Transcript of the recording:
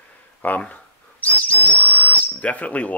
Definitely